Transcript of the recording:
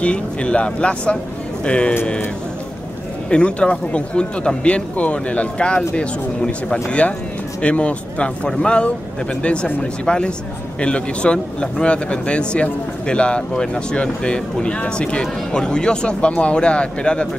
Aquí en la plaza, en un trabajo conjunto también con el alcalde, su municipalidad, hemos transformado dependencias municipales en lo que son las nuevas dependencias de la gobernación de Punilla. Así que orgullosos, vamos ahora a esperar al presidente.